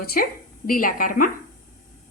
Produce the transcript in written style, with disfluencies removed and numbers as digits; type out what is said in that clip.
છે દિલાકારમાં.